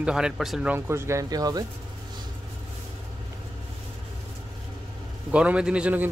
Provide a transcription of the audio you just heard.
100% রং কোষ গ্যারান্টি হবে। গরমের দিনের জন্য কিন্তু।